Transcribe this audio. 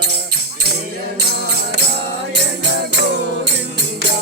Jaya Narayana Govinda.